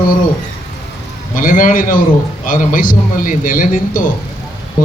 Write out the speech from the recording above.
ಅವರು ಮಲೆನಾಡಿನವರು, ಆದರೆ ಮೈಸೂರಿನಲ್ಲಿ ನೆಲೆ ನಿಂತು.